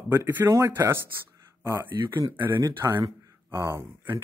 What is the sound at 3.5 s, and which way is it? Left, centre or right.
Speech, right.